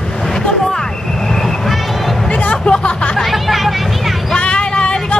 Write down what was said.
你阁来，你阁来，来来，你阁。